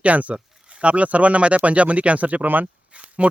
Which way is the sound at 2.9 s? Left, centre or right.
Right.